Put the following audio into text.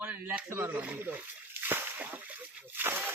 রিল্যাক্সে পারবা।